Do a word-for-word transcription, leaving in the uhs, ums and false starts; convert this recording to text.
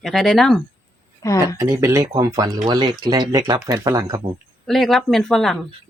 อยากให้ได้นำ ค่ะ อันนี้เป็นเลขความฝันหรือว่าเลขเลขเลขลับแฟนฝรั่งครับผม เลขลับเมียนฝรั่ง